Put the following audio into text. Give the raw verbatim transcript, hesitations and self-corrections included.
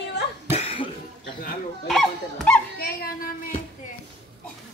¿Qué ganame este?